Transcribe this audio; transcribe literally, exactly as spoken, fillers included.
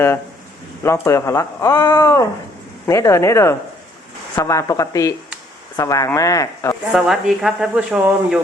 ลองเปิดพอละโอ้ เนเดอร์เนเดอร์ สว่างปกติ สว่างมาก สวัสดีครับท่านผู้ชมอยู่